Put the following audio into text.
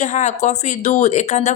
चहा, कॉफी, दूध, एखादा.